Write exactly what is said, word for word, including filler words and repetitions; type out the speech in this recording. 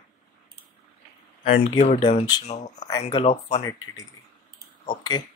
and give a dimension of angle of one eighty degree. Okay.